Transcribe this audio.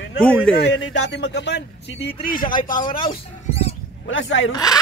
Huli. Yan yung dati magkaband. Si D3 sa kay Powerhouse. Wala si Cyrus.